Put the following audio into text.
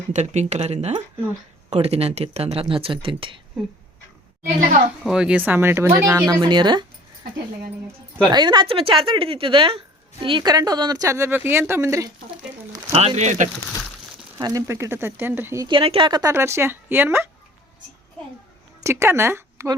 Pink ಕಲರಿಂದ ಕೊಡ್ತೀನಿ ಅಂತಿತ್ತಂದ್ರೆ ಅದನ್ನ ಹಚ್ಚೊಂತಿಂತಿ. ಹೋಗಿ ಸಾಮಾನು ಇಟ್ಟು ಬಂದಿಲ್ಲ ನಾನು ನಮ್ಮ ಮನೆಯವರು. ಇದನ್ನ ಹಚ್ಚ ಮತ್ತೆ ಚಾರ್ಜರ್ ಹಿಡಿತೈತಿದ. ಈ ಕರೆಂಟ್ ಹೋದ ಅಂದ್ರೆ ಚಾರ್ಜರ್ ಬೇಕು. ಏನು ತಗೊಂಬಂದ್ರಿ? ಹಾಲಿನ ಪ್ಯಾಕೆಟ್ ತತ್ತೇನ್ರಿ? ಈಗ ಏನಕ್ಕೆ ಹಾಕತ್ತಾರ ಹರ್ಷ? ಏನಮ್ಮ, ಚಿಕನ್?